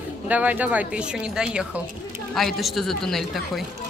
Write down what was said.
Давай, давай, ты еще не доехал. А это что за туннель такой?